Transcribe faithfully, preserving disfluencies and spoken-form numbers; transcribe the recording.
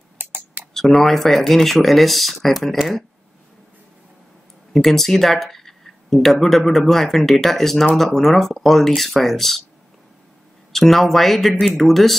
So now if I again issue ls hyphen l, you can see that www hyphen data is now the owner of all these files. So now why did we do this?